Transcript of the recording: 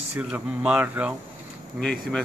Ssirra marra n aytma.